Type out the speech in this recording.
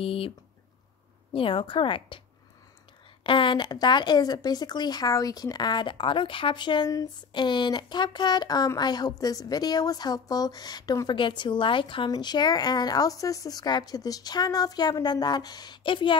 You know, correct. And that is basically how you can add AutoCaptions in CapCut. I hope this video was helpful. Don't forget to like, comment, share, and also subscribe to this channel if you haven't done that. If you